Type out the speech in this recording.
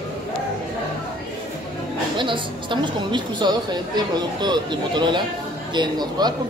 Buenas, estamos con Luis Cruzado, gerente de producto de Motorola, quien nos va a contar.